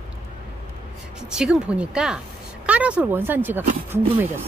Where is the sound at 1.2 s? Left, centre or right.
Centre.